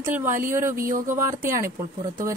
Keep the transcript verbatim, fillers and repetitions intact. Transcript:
വലിയൊരു വിയോഗ വാർത്തയാണിപ്പോൾ പുറത്തുവരുന്നത്.